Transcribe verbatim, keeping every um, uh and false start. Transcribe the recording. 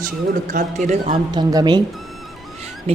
காத்திரு. ஆம் தங்கமே.